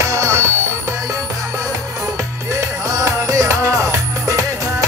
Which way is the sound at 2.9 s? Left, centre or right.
Right.